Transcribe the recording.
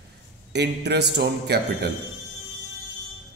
Interest on capital.